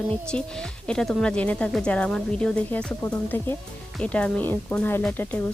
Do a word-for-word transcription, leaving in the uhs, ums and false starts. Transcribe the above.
নিচ্ছি। এটা তোমরা জেনে থাকবে যারা আমার ভিডিও দেখে আসো প্রথম থেকে, এটা আমি কোন হাইলাইটারটা ইউজ।